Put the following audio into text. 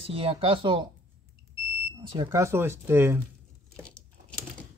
Si acaso.